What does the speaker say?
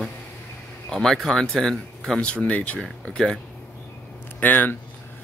All my content comes from nature, okay? And